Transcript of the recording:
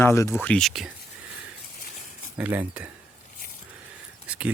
Двохрічки. Гляньте. Скільки.